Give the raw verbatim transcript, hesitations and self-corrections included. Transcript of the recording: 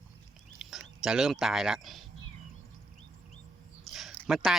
จะเริ่มตายละ มันตาย